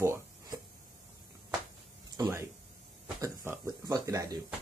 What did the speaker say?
I'm like, what the fuck? What the fuck did I do?